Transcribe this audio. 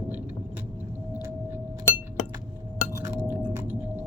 (no speech)